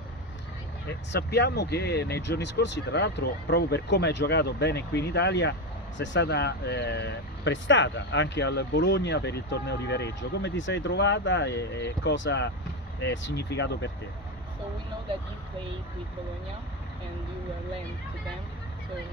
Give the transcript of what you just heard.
E sappiamo che nei giorni scorsi, tra l'altro, proprio per come hai giocato bene qui in Italia, sei stata prestata anche al Bologna per il torneo di Viareggio. Come ti sei trovata e cosa è significato per te? So we know that you played with Bologna and you were lent to them. So